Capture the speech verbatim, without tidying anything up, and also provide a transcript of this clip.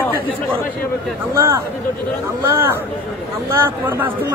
কিছু করো আল্লাহ, আল্লাহ, আল্লাহ, তোমার মাজলুম।